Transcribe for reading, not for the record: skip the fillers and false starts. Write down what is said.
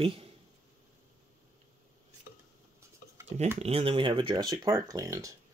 Okay, and then we have a Jurassic Park land.